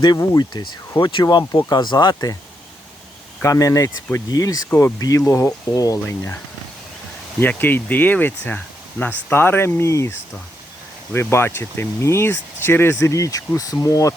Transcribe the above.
Дивуйтесь, хочу вам показати Кам'янець-Подільського білого оленя, який дивиться на старе місто. Ви бачите міст через річку Смот.